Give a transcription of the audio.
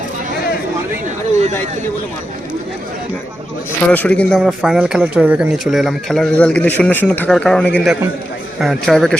সরাসরি কিন্তু আমরা ফাইনাল খেলার ট্রাইব্রেকার নিয়ে চলে এলাম। খেলার রেজাল্ট কিন্তু 0-0 থাকার কারণে কিন্তু এখন ট্রাইব্রেকার।